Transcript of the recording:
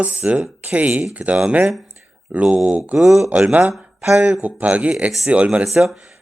K 그 다음에 로그 얼마? 8 곱하기 x 얼마랬어요?